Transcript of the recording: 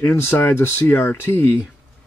Inside the CRT.